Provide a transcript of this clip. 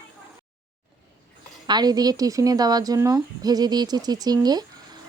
আর এদিকে টিফিনে দেওয়ার জন্য ভেজে দিয়েছি চিচিঙ্গে।